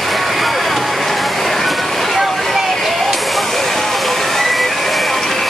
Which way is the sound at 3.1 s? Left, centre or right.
Centre.